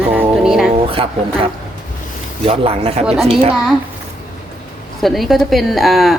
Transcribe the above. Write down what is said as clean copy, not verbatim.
โอ้ ตัวนี้นะ ครับผมครับ ย้อนหลังนะครับ ส่วนอันนี้ FC ครับ นะ ส่วนอันนี้ก็จะเป็น